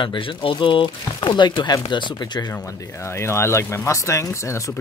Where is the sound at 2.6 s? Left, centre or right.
Left.